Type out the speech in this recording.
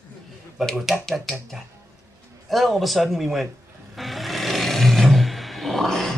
But it was that, that, that, that. And then all of a sudden we went.